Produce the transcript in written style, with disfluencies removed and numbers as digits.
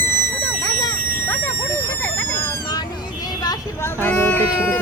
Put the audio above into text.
Abo tei.